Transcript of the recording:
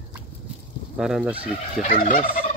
Barandachilikka xullas.